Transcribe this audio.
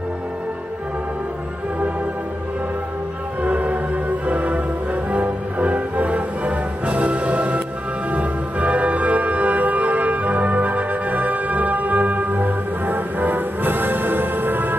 (no speech)